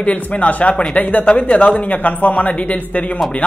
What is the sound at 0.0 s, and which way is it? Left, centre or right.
Speech, left.